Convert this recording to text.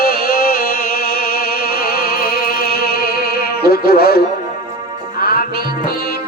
কি ভাই? আমি কি?